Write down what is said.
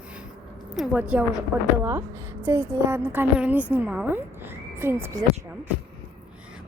Вот я уже отдала. Це я на камеру не знімала. В принципе, зачем?